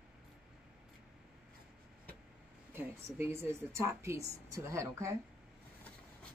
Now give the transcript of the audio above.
Okay, so these is the top piece to the head, okay?